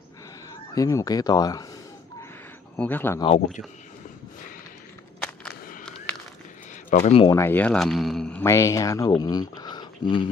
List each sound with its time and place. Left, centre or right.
0.7 s speech: centre
2.7 s speech: centre
5.5 s a sound: left
6.9 s speech: left
7.3 s speech: centre